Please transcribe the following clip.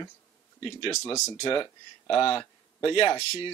You can just listen to it. But yeah,